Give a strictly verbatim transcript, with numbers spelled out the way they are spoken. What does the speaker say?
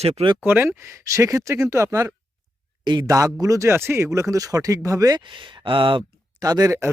প্রয়োগ করেন, সেক্ষেত্রে কিন্তু আপনার এই দাগগুলো যে আছে এগুলো কিন্তু সঠিকভাবে তাদের।